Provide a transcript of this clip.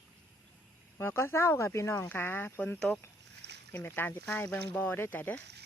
ว่าก็เศร้าค่ะพี่น้องค่ะฝนตก นี่แม่ตาลสิพาไปเบิ่งบ่อเด้อจ้ะเด้อ